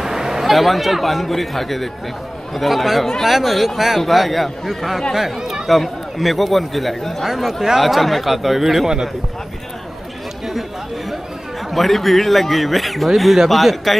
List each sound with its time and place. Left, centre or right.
0.0 s a sound: centre
0.5 s speech: centre
7.2 s speech: centre
11.7 s speech: centre